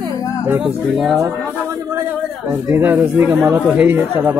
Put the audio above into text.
ये कुछ गुलाब और गेंदा रजनी का माला तो है ही है सदा।